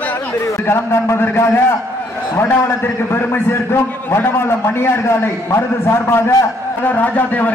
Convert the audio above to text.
களம் காண்பதற்காக வடவளத்திற்கு பெருமை சேர்க்கும் வடவளம் மணியார் காலை மருது சார்பாக ராஜா தேவர்.